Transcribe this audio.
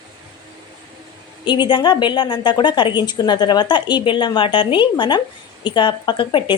ఈ విధంగా బెల్లాన్ని అంతా కూడా కరిగించుకున్న తర్వాత ఈ బెల్లం వాటర్ని మనం ఇక పక్కకు పెట్టేసుకోవాలి.